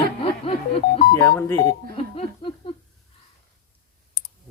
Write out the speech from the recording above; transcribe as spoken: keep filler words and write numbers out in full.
เสียมันดิ